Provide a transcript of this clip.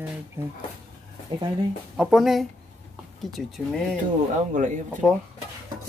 Eh, kae. Apa nih? Iki jujune. Tuh, aku golek Apa?